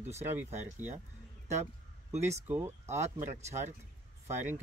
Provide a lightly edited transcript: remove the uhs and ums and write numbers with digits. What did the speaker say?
दूसरा भी फायर किया। तब पुलिस को आत्मरक्षार्थ फायरिंग।